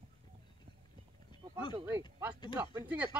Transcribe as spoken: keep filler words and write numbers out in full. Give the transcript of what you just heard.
Ko pato, eh, pas tipa, penting.